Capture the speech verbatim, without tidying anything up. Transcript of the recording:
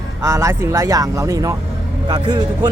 อ่าหลายสิ่งหลายอย่างเหล่านี้เนาะก็คือทุกคน.